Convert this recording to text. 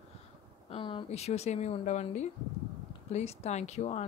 Issues ఏమీ ఉండవండి. Please, thank you.